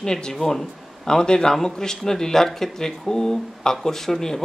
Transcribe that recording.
জীবন আমাদের রামকৃষ্ণ লীলার ক্ষেত্রে খুব আকর্ষণীয়।